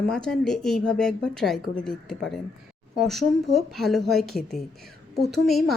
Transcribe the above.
মাছ আনলে এইভাবে একবার ট্রাই করে দেখতে পারেন, অসম্ভব ভালো হয় খেতে। প্রথমেই।